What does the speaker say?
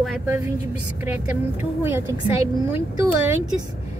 Aí pra vir de bicicleta é muito ruim, eu tenho que sair muito antes.